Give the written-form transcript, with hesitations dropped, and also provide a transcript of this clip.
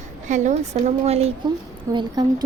Hello, আসসালামু আলাইকুম, welcome to.